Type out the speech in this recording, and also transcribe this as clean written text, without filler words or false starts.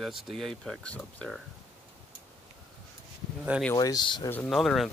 That's the apex up there. Anyways, there's another